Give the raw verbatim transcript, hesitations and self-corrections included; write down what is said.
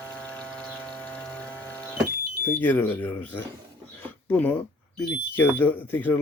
Ve geri veriyor bize. Bunu bir iki kere de tekrar.